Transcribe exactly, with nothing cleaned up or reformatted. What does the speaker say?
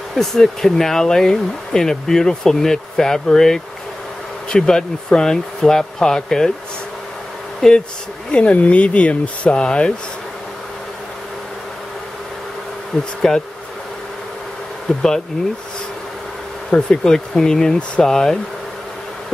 This is a Canali in a beautiful knit fabric, two button front, flat pockets. It's in a medium size. It's got the buttons, perfectly clean inside.